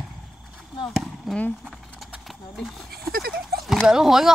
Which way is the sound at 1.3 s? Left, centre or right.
Centre.